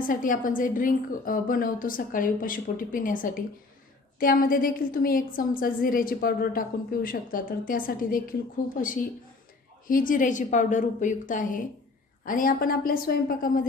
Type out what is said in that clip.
साठी आपण जे ड्रिंक बनवतो सकाळी उपाशीपोटी पिण्यासाठी, त्यामध्ये देखील तुम्ही एक चमचा जिऱ्याची पावडर टाकून पिऊ शकता. तर त्यासाठी देखील खूप अशी ही जिऱ्याची पावडर उपयुक्त आहे. आणि आपण आपल्या स्वयंपाकामध्ये.